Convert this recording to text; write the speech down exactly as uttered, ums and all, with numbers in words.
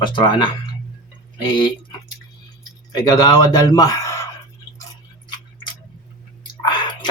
Pastrana. Eh, kay Kagawad Alma.